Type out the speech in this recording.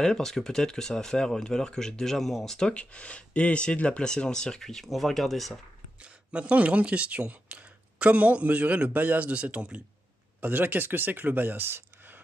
Parce que peut-être que ça va faire une valeur que j'ai déjà moi en stock, et essayer de la placer dans le circuit. On va regarder ça. Maintenant, une grande question. Comment mesurer le bias de cet ampli? Déjà, qu'est-ce que c'est que le bias?